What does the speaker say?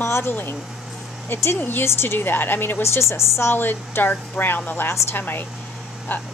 Mottling. It didn't used to do that. I mean, it was just a solid dark brown the last time I